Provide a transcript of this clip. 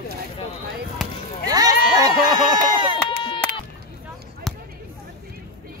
Yes!